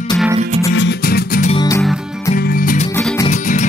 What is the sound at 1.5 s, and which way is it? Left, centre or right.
Music, centre.